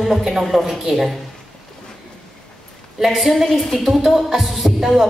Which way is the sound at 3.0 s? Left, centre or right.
Centre.